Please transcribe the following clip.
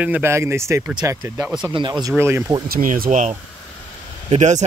In the bag and they stay protected. That was something that was really important to me as well. It does